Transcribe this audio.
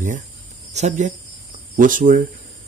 Ya, subject was, were.